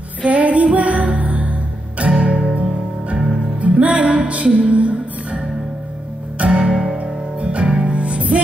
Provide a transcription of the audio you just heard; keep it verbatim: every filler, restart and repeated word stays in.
Fare thee well, my own true love.